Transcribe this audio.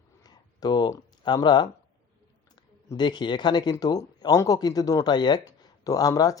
তো আমরা দেখি, এখানে কিন্তু অঙ্ক কিন্তু দুটোটাই এক। তো আমরা